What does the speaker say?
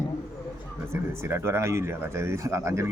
സ്ഥിരമായിട്ട് വരാൻ കഴിയില്ല. പക്ഷേ 5 മണിക്ക്.